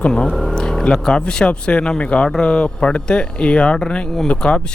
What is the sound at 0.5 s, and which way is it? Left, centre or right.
Speech, centre.